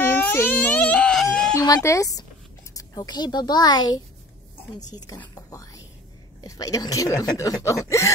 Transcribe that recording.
And saying, Mommy, you want this? Okay, bye-bye. And she's gonna cry if I don't give him the phone.